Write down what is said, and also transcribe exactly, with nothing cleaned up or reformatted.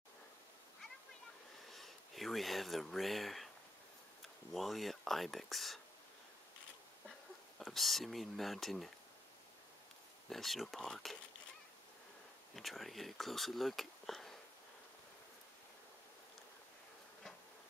Here we have the rare Walia ibex of Simien Mountain National Park. And try to get a closer look.